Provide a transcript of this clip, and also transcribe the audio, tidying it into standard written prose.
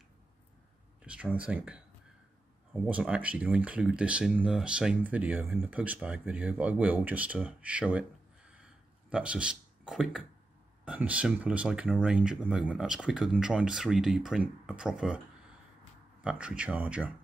Just trying to think. I wasn't actually going to include this in the same video, in the postbag video, but I will, just to show it. That's as quick and simple as I can arrange at the moment. That's quicker than trying to 3D print a proper battery charger.